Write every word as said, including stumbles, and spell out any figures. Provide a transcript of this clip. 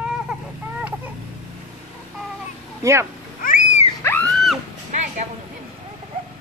เงียบ